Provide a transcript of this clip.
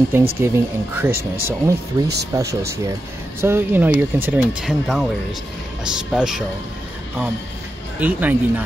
Thanksgiving, and Christmas. So only three specials here. So, you know, you're considering $10 a special. $8.99.